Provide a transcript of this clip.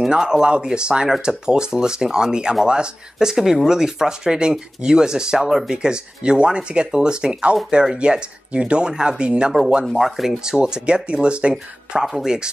Not allow the assignor to post the listing on the MLS. This could be really frustrating you as a seller because you're wanting to get the listing out there, yet you don't have the number one marketing tool to get the listing properly exposed.